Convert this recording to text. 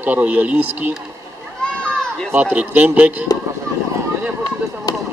Karol Jeliński, Patryk Dębek.